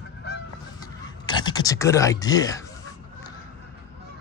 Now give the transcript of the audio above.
I think it's a good idea.